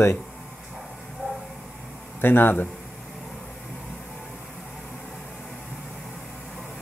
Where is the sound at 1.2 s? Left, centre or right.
Left.